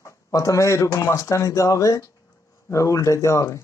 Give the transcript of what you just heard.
প্রথমে এরকম মাছটা নিতে হবে, উল্টাইতে হবে।